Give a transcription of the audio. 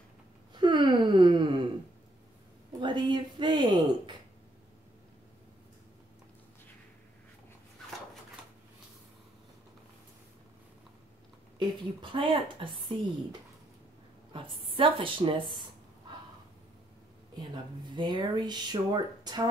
What do you think? If you plant a seed of selfishness, in a very short time,